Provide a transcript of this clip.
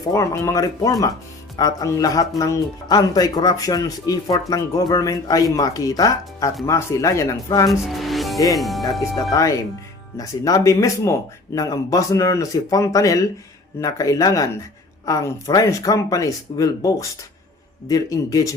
Ang mga reforma at ang lahat ng anti-corruption effort ng government ay makita at masilayan ng France, then that is the time na sinabi mismo ng ambassador na si Fontanel na kailangan ang French companies will boost their engagement.